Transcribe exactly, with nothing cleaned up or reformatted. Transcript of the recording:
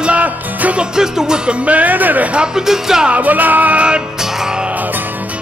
Lie, cause I pistol whipped a man and it happened to die. Well, I'm